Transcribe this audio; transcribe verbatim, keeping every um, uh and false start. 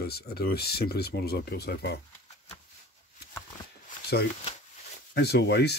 Are the simplest models I've built so far. So, as always,